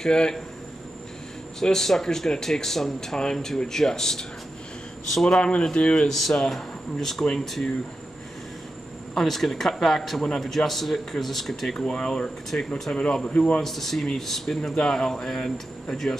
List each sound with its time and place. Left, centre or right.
0.0 s speech: centre
1.6 s speech: centre
6.0 s speech: centre
9.1 s speech: centre; by 13.6 s left
13.6 s speech: centre